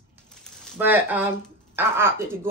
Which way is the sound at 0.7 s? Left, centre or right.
Centre.